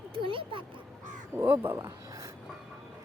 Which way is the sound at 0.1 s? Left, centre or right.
Right.